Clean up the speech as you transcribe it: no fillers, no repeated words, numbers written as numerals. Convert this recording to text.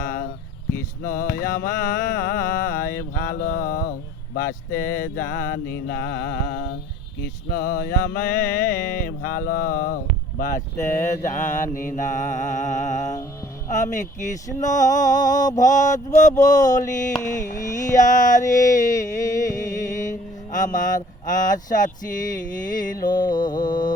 কৃষ্ণ আমায় ভালো বাসতে জানি না, কৃষ্ণ আমায় ভালো বাসতে জানি না। আমি কৃষ্ণ ভজব বলি আরে আমার আশা ছিল।